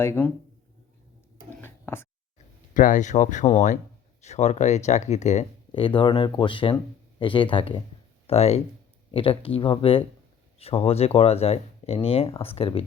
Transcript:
আলাইকুম। প্রায় সব সময় সরকারি চাকরিতে এই ধরনের কোশ্চেন এসেই থাকে, তাই এটা কিভাবে সহজে করা যায় এ নিয়ে আজকের ভিডিও।